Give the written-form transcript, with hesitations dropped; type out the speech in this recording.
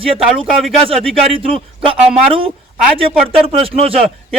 છીએ તાલુકા વિકાસ અધિકારી થ્રુ કે અમારું આ જે પડતર પ્રશ્નો છે એ.